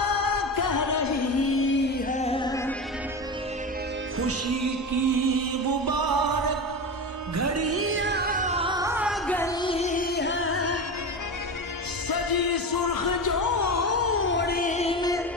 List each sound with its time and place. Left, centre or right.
0.0 s music: left
2.0 s music: centre
4.2 s music: right
7.3 s music: right; by 10.8 s left
12.1 s a sound: left; by 15.1 s centre